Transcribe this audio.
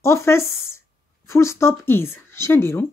Office full stop is. شنديرو؟